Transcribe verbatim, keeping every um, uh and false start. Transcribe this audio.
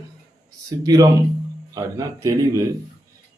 சிபிரம் அப்படின்னா தெளிவு.